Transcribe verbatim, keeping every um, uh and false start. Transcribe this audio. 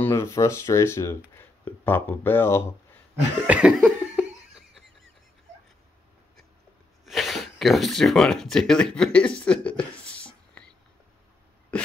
Of the frustration that Papa Bell goes through on a daily basis.